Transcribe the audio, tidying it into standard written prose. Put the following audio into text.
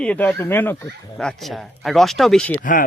এটা একটু মেহনত করতে হয়। আচ্ছা, আর রসটাও বেশি। হ্যাঁ।